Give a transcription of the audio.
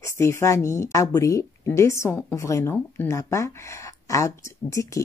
Stéphanie Abré, de son vrai nom, n'a pas abdiqué.